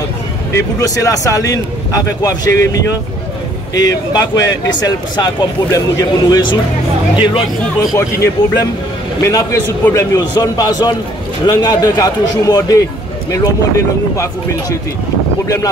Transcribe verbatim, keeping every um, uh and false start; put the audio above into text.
Et pour dossier la Saline avec Waf Jérémy, et pas quoi et c'est ça comme problème nous pour nous résoudre. Il y a l'autre groupe encore qui a un problème, mais n'a résoudre problème yo zone par zone, lang a ka toujours mordé, mais l'homme mordé lang nous pas couper le jeter. Problème.